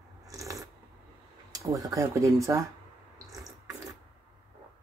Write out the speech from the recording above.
Ой, какая рукодельница, а?